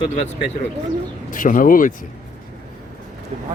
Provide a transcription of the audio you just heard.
125 років. Що, на вулиці?